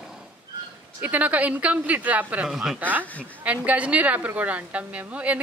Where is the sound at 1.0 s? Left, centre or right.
Centre.